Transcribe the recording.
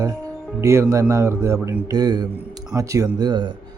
இப்படியே இருந்தால் என்ன ஆகுறது அப்படின்ட்டு ஆச்சி வந்து.